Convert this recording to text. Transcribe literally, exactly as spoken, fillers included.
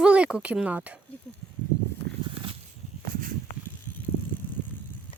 Велику кімнату. Яку?